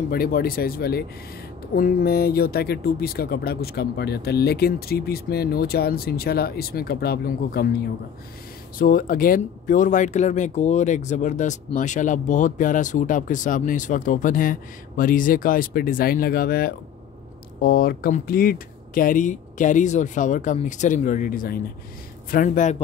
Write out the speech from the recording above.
बड़े body size वाले, तो उनमें ये होता है कि 2 पीस का कपड़ा कुछ कम पड़ जाता है, लेकिन 3 पीस में नो चांस, इंशाल्लाह इसमें कपड़ा आप लोगों को कम नहीं होगा। So again pure white colour में एक और एक ज़बरदस्त माशाल्लाह बहुत प्यारा सूट आपके सामने इस वक्त ओपन है। बरीज़े का इस पर डिज़ाइन लगा हुआ है और कंप्लीट कैरीज़ और फ्लावर का mixture embroidery design है। Front back.